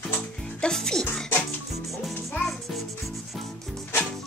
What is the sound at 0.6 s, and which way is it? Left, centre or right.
Speech, centre.